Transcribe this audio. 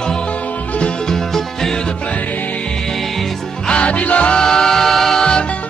To the place I belong.